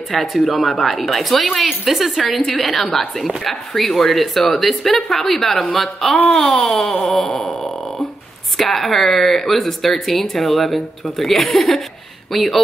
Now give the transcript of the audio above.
Tattooed on my body. Like, so anyway, this has turned into an unboxing. I pre-ordered it, so it's been probably about a month. Oh, it's got her, what is this, 13, 10, 11, 12, 13, yeah. When you